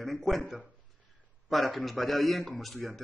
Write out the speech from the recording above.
En cuenta para que nos vaya bien como estudiantes.